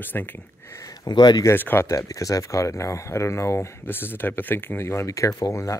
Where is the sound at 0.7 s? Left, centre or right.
Left.